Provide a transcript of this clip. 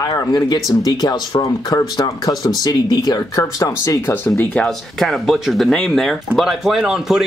I'm going to get some decals from Curbstomp Custom City Decal, or Curbstomp City Custom Decals. Kind of butchered the name there, but I plan on putting